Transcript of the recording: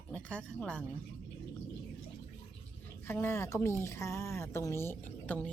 นะคะข้างหลัง ข้างหน้าก็มีค่ะ ตรงนี้ตรงนี้